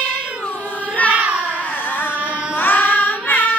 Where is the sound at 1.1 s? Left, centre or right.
Right.